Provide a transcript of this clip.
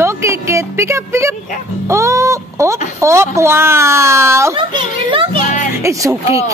Okay, Kit. Pick up, pick up. Oh, wow. Looking, you're looking. It's okay.